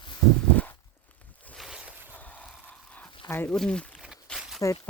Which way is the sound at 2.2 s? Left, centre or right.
Left.